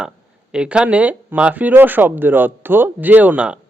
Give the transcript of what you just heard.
এখানে মাফিরো শব্দের অর্থ যেও না।